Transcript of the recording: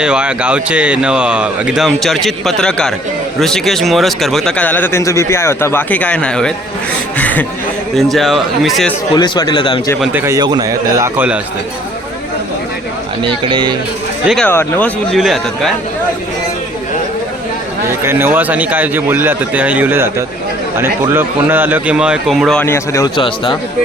गावचे एकदम चर्चित पत्रकार ऋषिकेश मोरजकर. फक्त काय झालं तर त्यांचं BP I होता, बाकी काय नाही होत. त्यांच्या मिसेस पोलीस पाटील आहेत आमचे, पण ते काही येऊ नाही आहेत, ते दाखवलं असतं. आणि इकडे हे काय नवस लिहिले जातात काय? इकडे नवस आणि काय जे बोलले जातात ते लिहिले जातात. आणि पूर्ण पूर्ण झालं की मग कोंबडो आणि असं देवचं असतं.